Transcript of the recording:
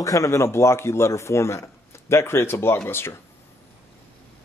Kind of in a blocky letter format. That creates a blockbuster.